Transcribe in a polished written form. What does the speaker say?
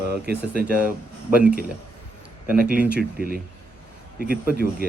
Cases त्यांच्या बंद केल्या, त्यांना क्लीन चिट दिली. हे कितपत योग्य आहे?